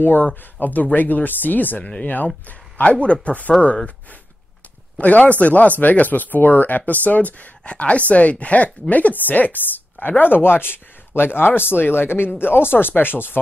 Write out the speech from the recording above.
More of the regular season, you know? I would have preferred, like, honestly, Las Vegas was 4 episodes. I say, heck, make it 6. I'd rather watch, like, honestly, like, I mean, the All-Star Special's fun.